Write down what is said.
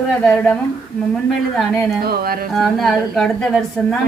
வருடமும் முன்வெளி தானே. அதுக்கு அடுத்த வருஷம் தான்.